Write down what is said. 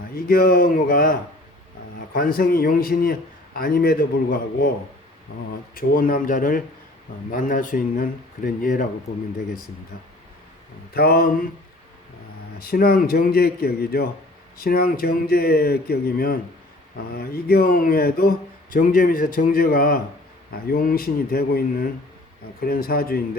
이 경우가 관성이 용신이 아님에도 불구하고 좋은 남자를 만날 수 있는 그런 예라고 보면 되겠습니다. 다음 신왕정재격이죠. 신왕정재격이면 이 경우에도 정재에서 정재가 용신이 되고 있는 그런 사주인데.